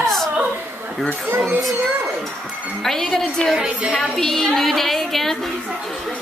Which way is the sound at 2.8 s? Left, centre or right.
Centre.